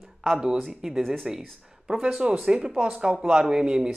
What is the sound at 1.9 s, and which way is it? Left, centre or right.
Speech, right.